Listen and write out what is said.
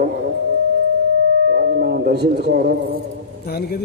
వారిని మనం దర్శించుకోవడం. దానికి.